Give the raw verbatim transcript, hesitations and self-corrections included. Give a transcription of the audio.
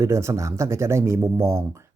เดินสนามท่านก็จะได้มีมุมมอง